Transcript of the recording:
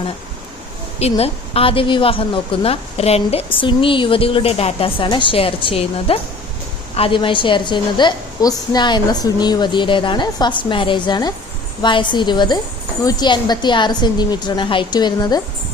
ഇന്ന് ആദ്യ വിവാഹം നോക്കുന്ന രണ്ട് സുന്നി യുവതികളുടെ ഡാറ്റാസാണ് ഷെയർ ചെയ്യുന്നത്. ആദ്യമായി ഷെയർ ചെയ്യുന്നത് ഉസ്ന എന്ന സുന്നി യുവതിയുടേതാണ്. ഫസ്റ്റ് മാരേജ് ആണ്. വയസ്സ് 20, 156 സെന്റിമീറ്ററാണ് ഹൈറ്റ് വരുന്നത്.